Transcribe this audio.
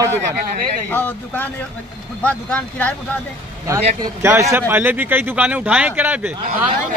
और दुकान फुटपाथ दुकान किराए पर उठा दें। क्या इससे पहले भी कई दुकानें उठाए हैं किराए पे?